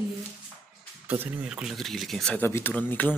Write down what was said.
पता नहीं मेरे को लग रही है, लेकिन शायद अभी तुरंत निकला।